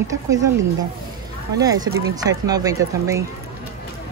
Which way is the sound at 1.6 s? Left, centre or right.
Centre.